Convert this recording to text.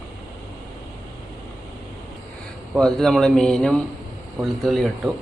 അപ്പോൾ അതിൽ നമ്മൾ മീനും വെളുത്തുള്ളി ഇട്ടു.